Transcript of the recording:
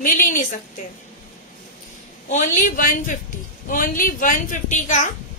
मिल ही नहीं सकते। Only 150, only 150 का।